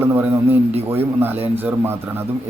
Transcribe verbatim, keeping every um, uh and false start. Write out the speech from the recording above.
എന്ന് പറയുന്നത് ഒന്ന് ഇൻഡിഗോയും ഒന്ന് അലയൻസറും മാത്രമാണ്. അതും.